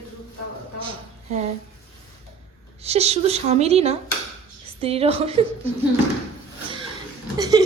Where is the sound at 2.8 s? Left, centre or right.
Centre.